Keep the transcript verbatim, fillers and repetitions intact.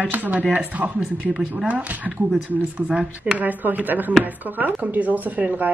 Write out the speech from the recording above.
Falsches, aber der ist doch auch ein bisschen klebrig, oder? Hat Google zumindest gesagt. Den Reis koche ich jetzt einfach im Reiskocher. Kommt die Soße für den Reis.